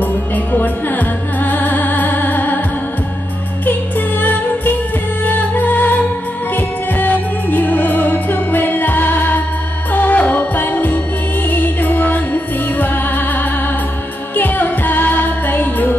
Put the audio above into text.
แต่ควรหา คิดถึงคิดถึง คิดถึงอยู่ทุกเวลา โอ้ปานี้ดวงสีวา แก้วตาไปอยู่